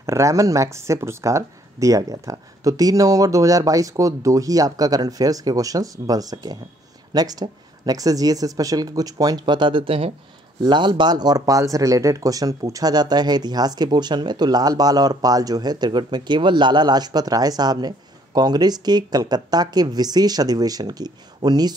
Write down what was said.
Ramon Magsaysay पुरस्कार दिया गया था। तो 3 नवंबर 2022 को दो ही आपका करंट अफेयर्स के क्वेश्चंस बन सके हैं। नेक्स्ट है, next GS special के कुछ पॉइंट्स बता देते हैं। लाल बाल और पाल से रिलेटेड क्वेश्चन पूछा जाता है इतिहास के पोर्शन में। तो लाल बाल और पाल जो है त्रिगुट में केवल लाला लाजपत राय साहब ने कांग्रेस के कलकत्ता के विशेष अधिवेशन की।